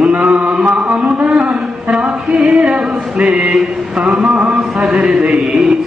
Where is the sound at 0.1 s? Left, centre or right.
Right.